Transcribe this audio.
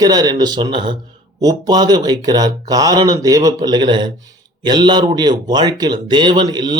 என்று சொன்னா உப்பாக வைக்கிறார். காரணம், தேவ பிள்ளைகளை எல்லாருடைய வாழ்க்கையிலும் தேவன்.